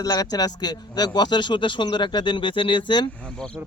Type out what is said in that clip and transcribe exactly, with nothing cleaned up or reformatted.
লাগাচ্ছেন আজকে। দেখ, বছরের শুরুতে সুন্দর একটা দিন বেছে নিয়েছেন। হ্যাঁ, বছর।